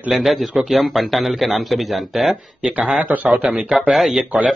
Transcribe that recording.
Wetland है जिसको कि हम पंटानल के नाम से भी जानते हैं। ये कहाँ है? तो साउथ अमेरिका पे है। ये कोलैप्स।